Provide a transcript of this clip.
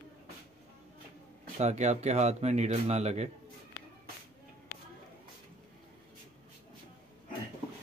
ताकि आपके हाथ में नीडल ना लगे।